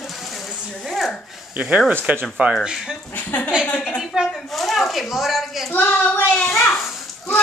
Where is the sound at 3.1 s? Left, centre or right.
Left.